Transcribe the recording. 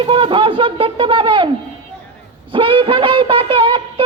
কোনো ধর্ষক দেখতে পাবেন, সেইখানেই তাকে।